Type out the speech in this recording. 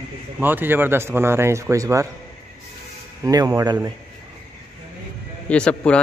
बहुत ही ज़बरदस्त बना रहे हैं इसको इस बार न्यू मॉडल में। ये सब पुराने।